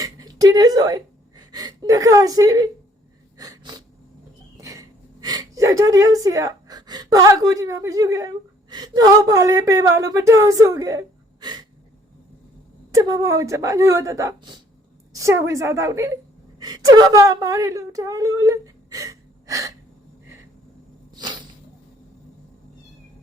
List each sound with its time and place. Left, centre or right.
0.0 s a sound: centre
3.3 s sneeze: centre
4.5 s gasp: centre
9.3 s a woman's voice: centre
12.9 s a woman's voice: centre
21.2 s a sound: centre